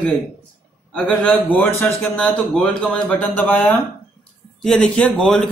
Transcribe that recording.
गई। अगर जो है गोल्ड सर्च करना है तो गोल्ड का मैंने बटन दबाया तो ये देखिए गोल्ड।